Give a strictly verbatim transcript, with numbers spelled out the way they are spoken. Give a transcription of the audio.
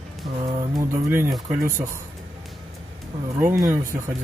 Но давление в колесах ровное у всех.